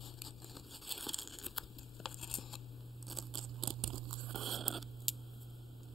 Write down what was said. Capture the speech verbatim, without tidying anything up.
(no speech)